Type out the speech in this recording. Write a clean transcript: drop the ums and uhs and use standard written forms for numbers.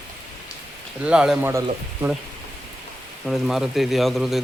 ಎಲ್ಲ ಹಳೆ ಮಾಡಲ್ಲು ನೋಡಿ. ನೋಡಿ, ಇದು ಮಾರುತಿ, ಇದು ಯಾವ್ದ್ರದ್ದು.